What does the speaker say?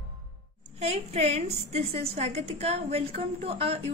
Hey friends, this is Swagatika. Welcome to our